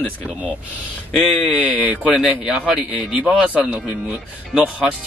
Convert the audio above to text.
ですけども、これね、やはり、リバーサルのフィルムの発